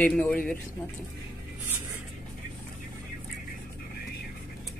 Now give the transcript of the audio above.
Джейми Оливер, смотри.